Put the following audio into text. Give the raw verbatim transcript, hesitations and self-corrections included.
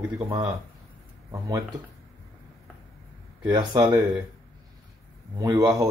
Poquitico más, más muerto, que ya sale muy bajo.